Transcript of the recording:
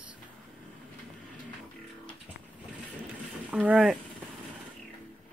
Alright.